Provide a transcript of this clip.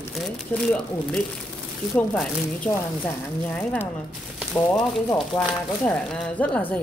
Đấy, chất lượng ổn định, chứ không phải mình cho hàng giả hàng nhái vào mà bó cái giỏ quà có thể là rất là rẻ.